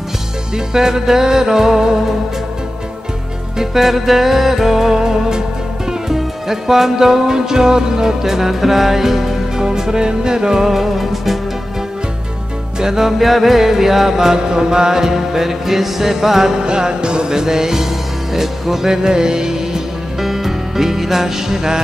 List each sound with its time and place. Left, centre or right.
0.7 s music: centre
3.7 s music: centre; by 10.6 s right
10.6 s music: centre
12.8 s music: centre
13.2 s music: centre
16.5 s music: right
20.2 s music: centre